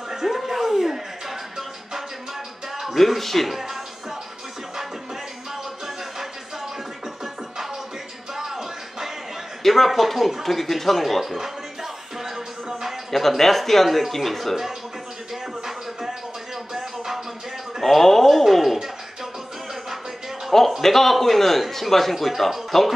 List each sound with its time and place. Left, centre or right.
0.1 s a sound: centre
3.0 s speech: centre
8.4 s music: centre
9.6 s speech: centre
13.4 s a man's voice: centre
15.6 s music: centre
17.8 s speech: centre
18.4 s a sound: centre
20.8 s a man's voice: centre
22.1 s speech: centre
22.7 s speech: centre